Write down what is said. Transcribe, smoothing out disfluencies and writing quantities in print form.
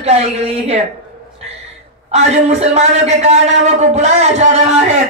गई है। आज उन मुसलमानों के कारनामों को बुलाया जा रहा है।